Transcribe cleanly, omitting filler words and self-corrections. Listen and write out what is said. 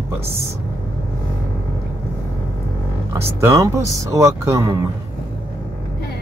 As tampas ou a cama, amor? É.